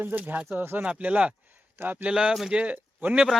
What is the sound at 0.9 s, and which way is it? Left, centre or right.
Speech, right.